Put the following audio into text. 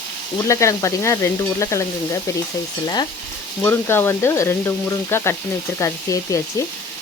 உருளைக்கிழங்கு பார்த்திங்கன்னா 2 உருளைக்கிழங்குங்க பெரிய சைஸில். முருங்கைக்காய் வந்து 2 முருங்கைக்காய் கட் பண்ணி வச்சுருக்கேன், அது சேர்த்தியாச்சு.